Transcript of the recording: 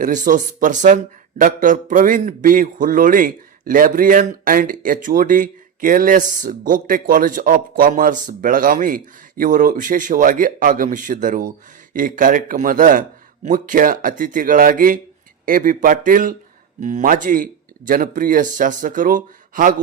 Resource person Doctor Praveen B Hulloli, Librarian and HOD, KLS Gogte College of Commerce, Belagavi ಇವರು ವಿಶೇಷವಾಗಿ ಆಗಮಿಸಿದ್ದರು. ಈ ಕಾರ್ಯಕ್ರಮದ ಮುಖ್ಯ ಅತಿಥಿಗಳಾಗಿ ಎಬಿ ಪಾಟೀಲ್, ಮಾಜಿ ಜನಪ್ರಿಯ ಶಾಸಕರು ಹಾಗೂ.